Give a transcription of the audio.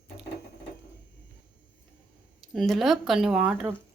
ఇందులో కొన్ని వాటర్.